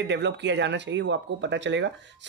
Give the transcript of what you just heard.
Develop किया जाना चाहिए वो आपको पता चलेगा।